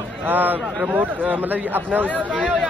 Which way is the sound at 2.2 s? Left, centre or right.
Right.